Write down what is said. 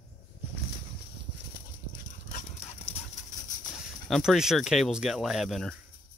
I'm pretty sure Cable's got lab in her.